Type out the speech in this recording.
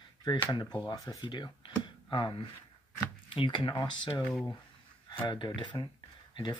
Very fun to pull off if you do. You can also go a different